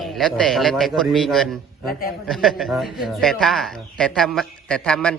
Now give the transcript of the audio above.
แล้วแต่คนมีเงิน แล้วแต่คนมีเงิน แต่ถ้ามั่น